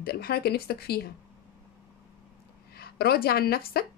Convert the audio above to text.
المرحلة اللي كان نفسك فيها، راضي عن نفسك.